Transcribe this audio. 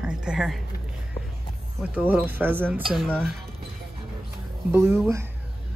Right there with the little pheasants and the blue.